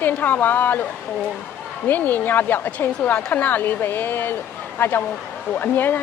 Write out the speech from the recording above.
တင်းထားပါလို့ဟိုနေ့မြင်ညပြောက်အချိန်ဆိုတာခဏလေးပဲလို့အဲကြောင့်ဟိုအမြဲတမ်း။